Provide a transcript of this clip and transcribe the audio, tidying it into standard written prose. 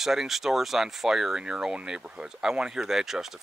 Setting stores on fire in your own neighborhoods. I want to hear that justification.